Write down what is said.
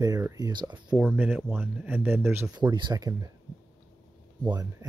There is a 4-minute one, and then there's a 40-second one.